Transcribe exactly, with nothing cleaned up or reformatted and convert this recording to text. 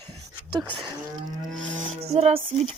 Так, зараз від.